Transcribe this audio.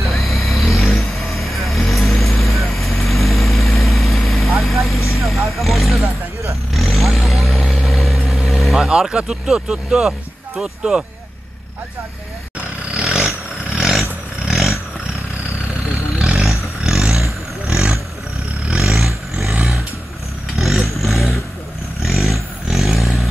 Arkayla işin yok. Arka boşta zaten. Yürü. Arka boşta. Arka tuttu, tuttu. Tuttu. Aç arkayı.